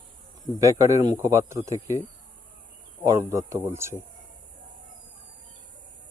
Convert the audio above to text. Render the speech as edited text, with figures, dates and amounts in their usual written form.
বেকারের মুখপাত্র থেকে অরূপ দত্ত বলছে।